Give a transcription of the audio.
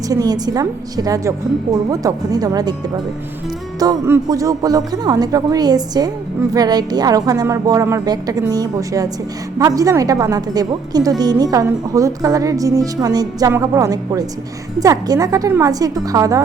নিয়েছিলাম, সেটা যখন পরবো তখনই তোমরা দেখতে পাবে। তো পুজো উপলক্ষে না অনেক রকমেরই এসছে ভ্যারাইটি। আর ওখানে আমার বর আমার ব্যাগটাকে নিয়ে বসে আছে। ভাবছিলাম এটা বানাতে দেবো, কিন্তু দিইনি, কারণ হলুদ কালারের জিনিস মানে জামা কাপড় অনেক পরেছি। যাক, কেনাকাটার মাঝে একটু খাওয়া দাওয়া।